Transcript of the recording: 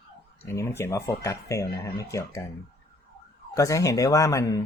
อันนี้มันเขียนว่า focus fail นะฮะ ไม่เกี่ยวกัน ก็จะเห็นได้ว่ามัน